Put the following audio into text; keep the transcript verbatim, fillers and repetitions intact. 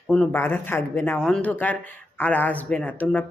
কোনো বাধা থাকবে না, অন্ধকার আর আসবে না। তোমরা।